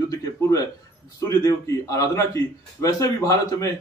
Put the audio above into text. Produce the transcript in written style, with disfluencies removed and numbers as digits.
युद्ध के पूर्व सूर्य देव की आराधना की। वैसे भी भारत में।